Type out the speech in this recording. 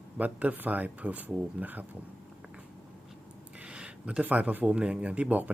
Butterfly Perfume นะครับผม Butterfly Perfume เนี่ยอย่างที่บอกไป